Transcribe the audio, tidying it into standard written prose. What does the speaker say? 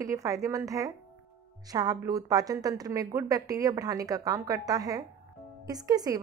के लिए फ़ायदेमंद है। शाहबलूत पाचन तंत्र में गुड बैक्टीरिया बढ़ाने का काम करता है। इसके सेवन।